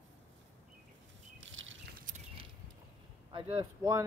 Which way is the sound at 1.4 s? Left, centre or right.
Right.